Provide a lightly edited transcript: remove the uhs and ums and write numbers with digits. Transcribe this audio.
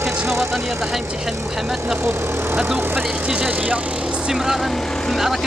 كلجنه وطنية لضحايا امتحان المحاماة نخوض هذه الوقفة الاحتجاجية استمرارا في المعركة.